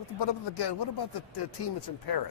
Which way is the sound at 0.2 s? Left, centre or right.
Left.